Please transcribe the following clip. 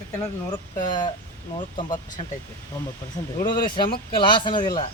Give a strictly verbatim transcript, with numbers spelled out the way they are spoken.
ಅನ್ನೋದು ನೂರಕ್ಕೆ ನೂರಕ್ಕೆ ತೊಂಬತ್ತು ಪರ್ಸೆಂಟ್ ಐತಿ. ತೊಂಬತ್ತು ಪರ್ಸೆಂಟ್. ದುಡಿದ್ರೆ ಶ್ರಮಕ್ಕೆ ಲಾಸ್ ಅನ್ನೋದಿಲ್ಲ.